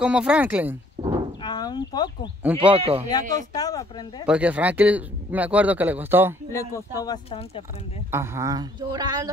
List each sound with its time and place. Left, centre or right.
0.0 s speech: centre
1.0 s livestock: centre
1.4 s a sound: centre
2.7 s speech: right
3.1 s speech: centre
4.3 s speech: centre
6.5 s speech: centre
8.1 s speech: centre